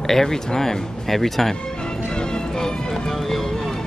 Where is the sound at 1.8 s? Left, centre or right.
Centre.